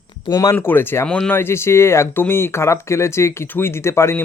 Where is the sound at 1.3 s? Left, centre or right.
Left.